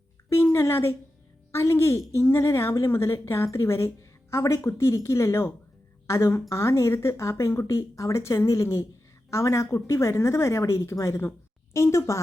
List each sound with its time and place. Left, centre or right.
0.3 s a woman's voice: left